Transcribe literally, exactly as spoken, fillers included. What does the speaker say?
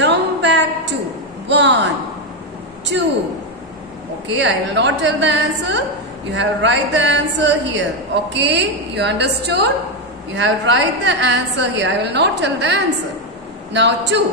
Jump back two. One, two. Okay, I will not tell the answer. You have write the answer here. Okay, you understood? You have write the answer here. I will not tell the answer. Now two.